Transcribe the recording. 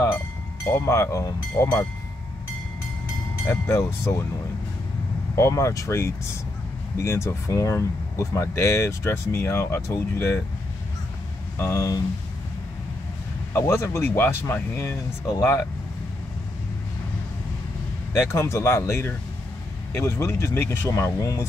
All my, that bell is so annoying. All my traits began to form with my dad stressing me out. I told you that. I wasn't really washing my hands a lot. That comes a lot later. It was really just making sure my room was